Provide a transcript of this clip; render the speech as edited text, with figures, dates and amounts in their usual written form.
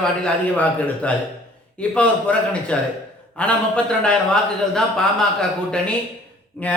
வார்டில் அதிக வாக்கு எடுத்தார். இப்போ அவர் புறக்கணித்தார். ஆனால் 32,000 வாக்குகள் தான் பாமக கூட்டணி.